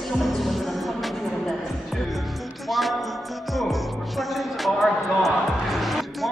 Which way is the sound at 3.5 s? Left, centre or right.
Centre.